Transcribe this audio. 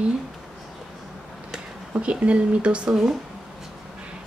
Okay, and then let me do so.